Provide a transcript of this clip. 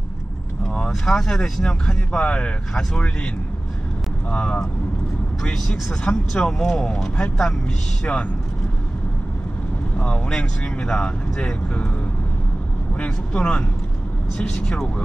4세대 신형 카니발 가솔린 V6 3.5 8단 미션 운행 중입니다. 현재 그 운행 속도는 70km고요.